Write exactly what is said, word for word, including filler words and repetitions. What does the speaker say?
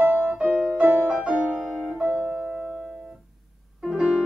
(no speech)